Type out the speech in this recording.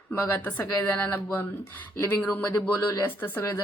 मग आता सगळ्या जणांना लिव्हिंग रूममध्ये बोलवले असतं सगळेजण.